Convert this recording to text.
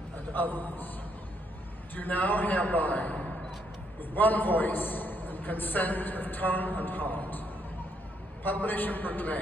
And others, do now hereby, with one voice and consent of tongue and heart, publish and proclaim.